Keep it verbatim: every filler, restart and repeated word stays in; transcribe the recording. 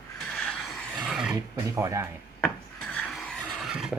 อันนี้อันนี้พอได้